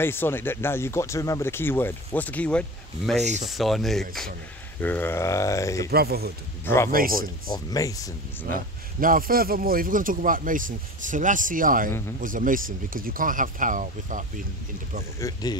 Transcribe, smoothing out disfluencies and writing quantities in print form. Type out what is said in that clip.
Masonic. Now you've got to remember the key word. What's the key word? Masonic. Masonic. Right. The Brotherhood of Masons. Of Masons. Now, furthermore, if we're going to talk about Masons, Selassie I was a Mason, because you can't have power without being in the Brotherhood.